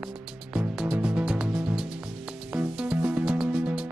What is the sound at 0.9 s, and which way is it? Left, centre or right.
Music, centre.